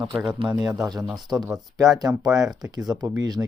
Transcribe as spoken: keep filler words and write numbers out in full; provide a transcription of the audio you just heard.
Наприклад, в мене є навіть на сто двадцять п'ять ампер такі запобіжники.